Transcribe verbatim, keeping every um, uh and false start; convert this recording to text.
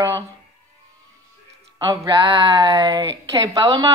All right. Okay, follow my